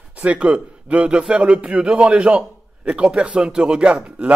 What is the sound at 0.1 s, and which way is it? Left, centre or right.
A man's voice, centre.